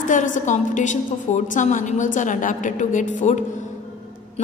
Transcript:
There is a competition for food, some animals are adapted to get food.